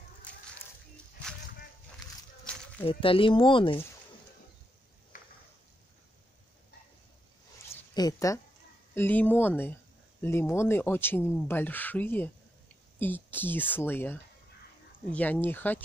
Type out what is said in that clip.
Это лимоны. Это лимоны. Лимоны очень большие и кислые. Я не хочу.